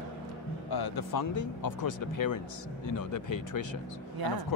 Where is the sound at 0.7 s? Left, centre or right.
Left.